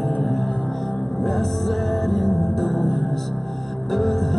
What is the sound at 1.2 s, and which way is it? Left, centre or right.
Music, centre.